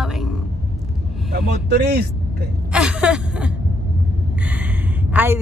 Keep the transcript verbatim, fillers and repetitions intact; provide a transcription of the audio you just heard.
Estamos tristes. Ay,